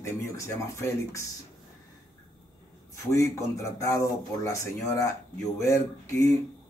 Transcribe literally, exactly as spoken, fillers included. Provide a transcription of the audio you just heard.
Mío que se llama Félix. Fui contratado por la señora Yuberki.